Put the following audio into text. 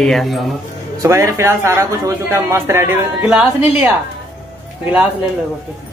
है। सो भाई यार फिलहाल सारा कुछ हो चुका है, मस्त रेडी। गिलास नहीं लिया? गिलास ले लो।